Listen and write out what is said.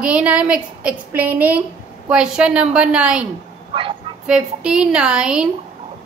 Again I am explaining question number 9. 59.